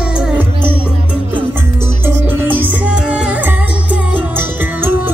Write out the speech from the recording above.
Kudune luwih apik lho. Tekse.